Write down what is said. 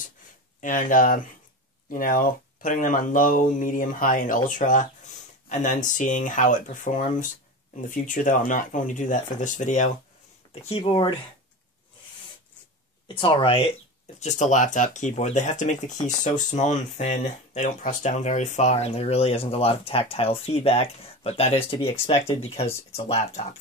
And, you know, putting them on low, medium, high, and ultra, and then seeing how it performs. In the future, though, I'm not going to do that for this video. The keyboard, it's alright. It's just a laptop keyboard. They have to make the keys so small and thin, they don't press down very far, and there really isn't a lot of tactile feedback, but that is to be expected because it's a laptop.